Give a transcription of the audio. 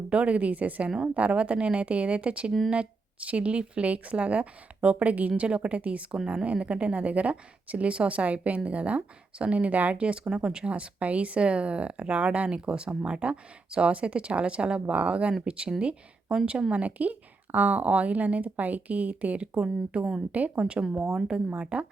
బుడ్డోడికి తీసేసాను. తర్వాత నేనైతే ఏదైతే చిన్న చిల్లీ ఫ్లేక్స్ లాగా లోపల గింజలు ఒకటే తీసుకున్నాను. ఎందుకంటే నా దగ్గర చిల్లీ సాస్ అయిపోయింది కదా. సో నేను ఇది యాడ్ చేసుకున్నా కొంచెం ఆ స్పైస్ రావడానికి కోసం అన్నమాట. సాస్ అయితే చాలా చాలా బాగా అనిపించింది. కొంచెం మనకి ఆ ఆయిల్ అనేది పైకి తేరుకుంటూ ఉంటే కొంచెం బాగుంటుంది అన్నమాట.